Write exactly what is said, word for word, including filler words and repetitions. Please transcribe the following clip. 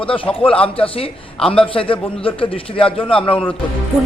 সকল আম চাষি, আম ব্যবসায়ীদের বন্ধুদেরকে দৃষ্টি দেওয়ার জন্য আমরা অনুরোধ করছি।